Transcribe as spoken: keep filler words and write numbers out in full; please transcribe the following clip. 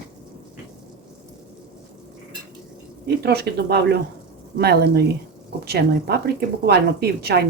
І трошки добавлю меленої копченої паприки, буквально пів чайної.